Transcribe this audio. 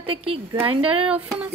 কি গ্রাইন্ডারের অপশন আছে?